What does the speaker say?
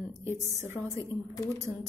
It's rather important.